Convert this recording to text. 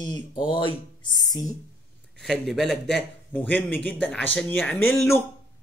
DIC. خلي بالك ده مهم جدا عشان يعمل له.